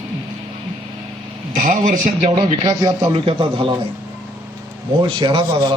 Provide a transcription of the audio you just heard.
10 वर्षात जेवढा विकास या तालुक्याचा झाला नाही, मोहोळ शहराचा झाला.